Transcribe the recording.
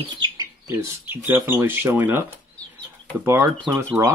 Is definitely showing up. The Barred Plymouth Rock.